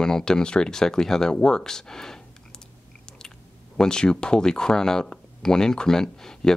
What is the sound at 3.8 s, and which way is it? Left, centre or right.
Speech, centre.